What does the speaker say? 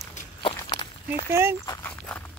You good?